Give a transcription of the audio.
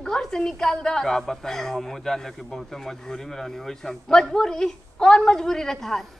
घर से निकाल दो। का बताई, हमहू जान जा कि बहुते मजबूरी में रहनी, ओही से हम। मजबूरी? कौन मजबूरी रे थार?